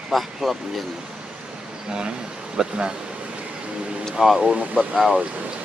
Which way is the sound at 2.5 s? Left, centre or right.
Centre.